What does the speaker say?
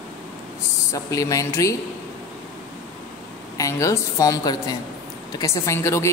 Supplementary angles form करते हैं। तो कैसे फाइंड करोगे?